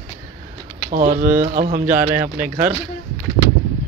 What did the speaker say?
और अब हम जा रहे हैं अपने घर।